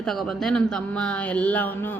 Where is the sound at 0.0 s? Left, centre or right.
Centre.